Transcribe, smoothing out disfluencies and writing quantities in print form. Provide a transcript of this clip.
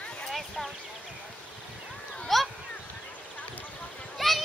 Go.